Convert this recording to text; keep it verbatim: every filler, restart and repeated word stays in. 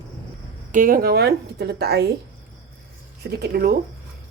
Okey kawan-kawan, kita letak air sedikit dulu.